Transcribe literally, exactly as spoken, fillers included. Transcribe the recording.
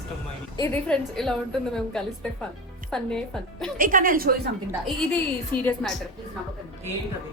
ఇది ఫ్రెండ్స్, ఇలా ఉంటుంది మేము కలిస్తే. Fun ఫన్నే fun. ఏ కానీ I show you something. ఇది serious matter, please నవ్వకండి. ఏంటది?